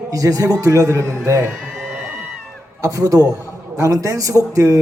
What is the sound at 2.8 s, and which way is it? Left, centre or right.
Speech, right.